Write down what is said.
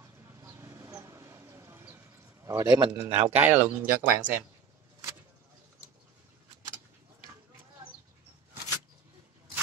Rồi để mình nạo cái đó luôn cho các bạn xem.